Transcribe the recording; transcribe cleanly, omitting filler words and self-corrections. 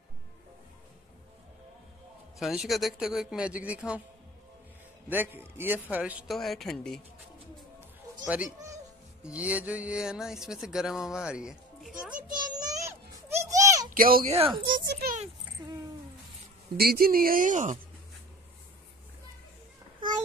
संशिका देखते को एक मैजिक दिखाऊं। देख ये फर्श तो है ठंडी, पर ये जो ये है ना, इसमें से गर्म हवा आ रही है। क्या हो गया? दीदी नहीं आई यहाँ?